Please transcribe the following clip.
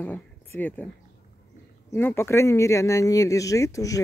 Цвета. Но, по крайней мере, она не лежит уже.